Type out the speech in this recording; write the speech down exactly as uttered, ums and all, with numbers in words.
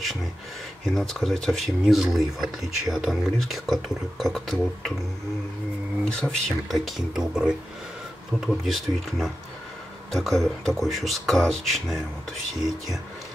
И, надо сказать, совсем не злые, в отличие от английских, которые как-то вот не совсем такие добрые. Тут вот действительно такая, такое еще сказочное, вот все эти.